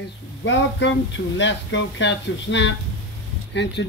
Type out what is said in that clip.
Welcome to Let's Go Catch a Snap, and today